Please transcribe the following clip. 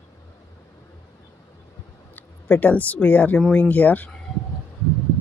Petals we are removing here.